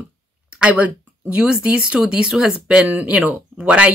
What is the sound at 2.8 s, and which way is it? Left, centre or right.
Speech, right.